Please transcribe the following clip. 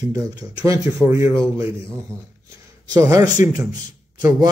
Doctor, 24-year-old lady. So her symptoms. So